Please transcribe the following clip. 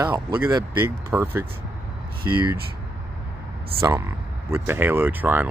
Out. Look at that big, perfect, huge something with the halo trinal.